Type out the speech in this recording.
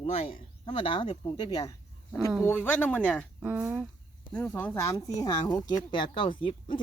น้อยธรรมดาเขาจะปลูกได้เพียมันจะปลูกไปวัดน้ำมันเนี่ย อืม 1 2 3 4 5 6 7 8 9 10มัน